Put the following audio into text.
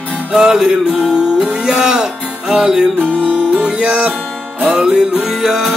Aleluia, aleluia, aleluia.